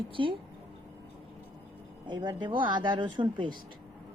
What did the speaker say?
দিচ্ছি। এবার দেবো আদা রসুন পেস্ট।